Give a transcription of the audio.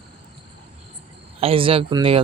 Isaac ఉంది కదా.